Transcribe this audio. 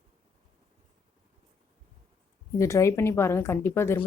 இது ட்ரை பண்ணி பாருங்கள், கண்டிப்பாக திரும்ப.